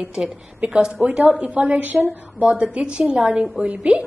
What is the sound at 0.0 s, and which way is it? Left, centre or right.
A woman's voice, centre.